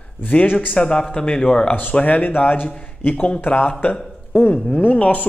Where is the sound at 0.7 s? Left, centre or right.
Centre.